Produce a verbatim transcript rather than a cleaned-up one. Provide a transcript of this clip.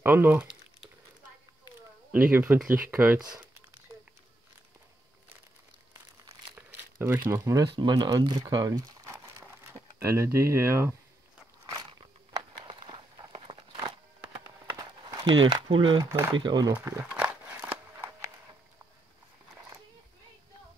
Auch noch Lichtempfindlichkeit. Da habe ich noch den Rest meiner anderen Kabel. L E D, ja. Hier eine Spule habe ich auch noch hier.